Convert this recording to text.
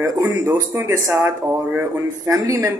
उन दोस्तों के साथ और उन फैमिली मेंबर।